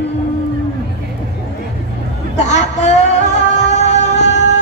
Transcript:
Các